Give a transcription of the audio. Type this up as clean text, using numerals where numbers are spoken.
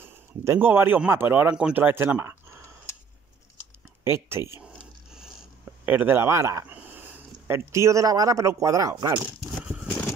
Tengo varios más, pero ahora encontré este nada más. Este. El de la vara. El tío de la vara, pero cuadrado, claro.